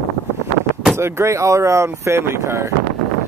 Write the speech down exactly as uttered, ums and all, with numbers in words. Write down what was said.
It's a great all-around family car.